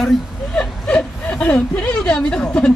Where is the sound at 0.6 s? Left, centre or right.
Centre.